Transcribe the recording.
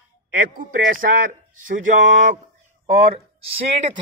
Acupressure, Sujok और seed.